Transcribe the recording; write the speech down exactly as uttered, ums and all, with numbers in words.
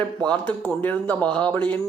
பார்த்து கொண்டிருந்த மகாபலியின்.